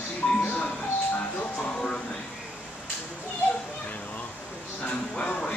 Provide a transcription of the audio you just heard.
Receiving service at Barbara Lake. Stand well away.